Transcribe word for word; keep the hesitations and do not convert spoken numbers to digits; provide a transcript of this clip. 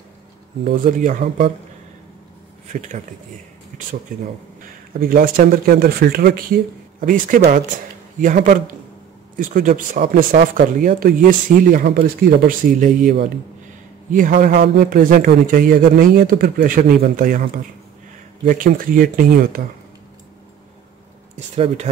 Nozzle यहाँ पर fit कर दीजिए। It's okay now. अभी ग्लास चैम्बर के अंदर फ़िल्टर रखिए। अभी इसके बाद यहाँ पर इसको जब आपने साफ़ कर लिया तो ये सील यहाँ पर इसकी रबर सील है, ये वाली, ये हर हाल में प्रेजेंट होनी चाहिए। अगर नहीं है तो फिर प्रेशर नहीं बनता, यहाँ पर वैक्यूम क्रिएट नहीं होता। इस तरह बिठा।